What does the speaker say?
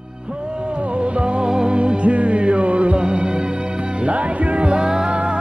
Hold on to your love like your love.